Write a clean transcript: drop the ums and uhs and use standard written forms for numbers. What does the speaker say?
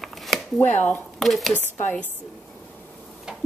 well with the spices.